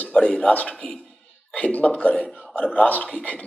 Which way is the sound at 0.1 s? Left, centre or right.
Left.